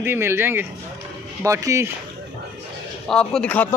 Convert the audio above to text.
मिल जाएंगे। बाकी आपको दिखाता।